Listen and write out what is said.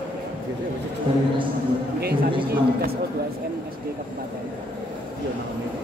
Nggih, saniki tugas O2SN SD Kabupaten.